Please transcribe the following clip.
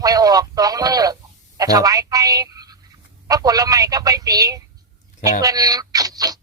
หวยออกสองมื้อก็ถวายไข่ก็ผลไม้ก็ใบสี ให้เพิ่น